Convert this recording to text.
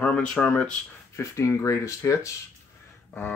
Herman's Hermits, 15 Greatest Hits.